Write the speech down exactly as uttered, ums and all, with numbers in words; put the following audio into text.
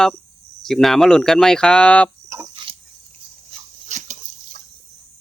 บคลิปหน้ามาลุ้นกันไหมครับ